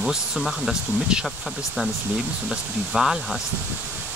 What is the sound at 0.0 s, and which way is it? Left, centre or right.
Speech, centre.